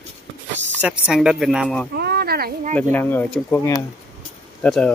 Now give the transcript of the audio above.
Sắp sang đất Việt Nam rồi. Đây mình đang ở Trung Quốc nha. Đất ở.